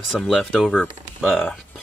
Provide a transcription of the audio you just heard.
Some leftover